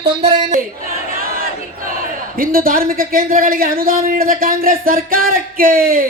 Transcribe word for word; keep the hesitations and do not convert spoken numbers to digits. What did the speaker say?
ತೊಂದರೆ. ಹಿಂದೂ ಧಾರ್ಮಿಕ ಕೇಂದ್ರಗಳಿಗೆ ಅನುದಾನ ನೀಡದ ಕಾಂಗ್ರೆಸ್ ಸರ್ಕಾರಕ್ಕೆ.